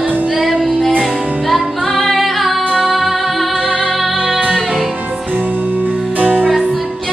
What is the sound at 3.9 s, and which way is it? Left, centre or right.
Music, centre.